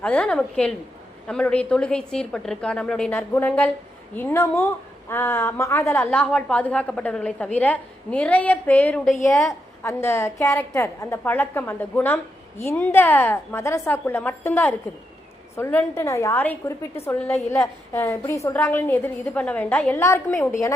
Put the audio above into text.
அதுதான் நமக்கு கேள்வி. நம்மளுடைய தொழுகை சீர்பட்டிருக்கா? நம்மளுடைய நற்குணங்கள் இன்னமும் மஆதல் அல்லாஹ்வால் பாதுகாக்கப்பட்டவர்களை தவிர நிறைய பேருடைய அந்த கேரக்டர், அந்த பழக்கம், அந்த குணம் இந்த மதரசாக்குள்ள மட்டும்தான் இருக்குது. சொல்லன்ட்டு நான் யாரையும் குறிப்பிட்டு சொல்லலை, இல்லை இப்படி சொல்கிறாங்களேன்னு இது பண்ண வேண்டாம். எல்லாருக்குமே உண்டு.